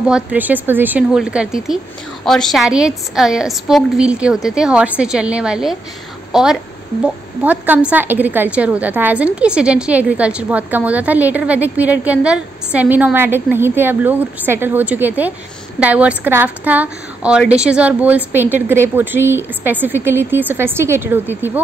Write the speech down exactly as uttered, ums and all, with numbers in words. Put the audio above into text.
बहुत precious position hold करती थी। और chariots spoked wheel के होते थे, हॉर्स से चलने वाले। और बहुत कम सा एग्रीकल्चर होता था, एज इन की सेडेंट्री एग्रीकल्चर बहुत कम होता था। लेटर वैदिक पीरियड के अंदर सेमी नोमैडिक नहीं थे, अब लोग सेटल हो चुके थे। डाइवर्स क्राफ्ट था और डिशेज और bowls painted grey pottery specifically थी, सोफेस्टिकेटेड होती थी वो।